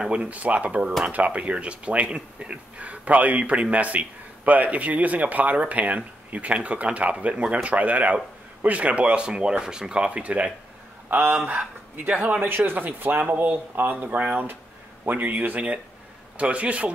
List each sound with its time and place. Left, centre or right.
0.0 s speech: centre
0.3 s speech: right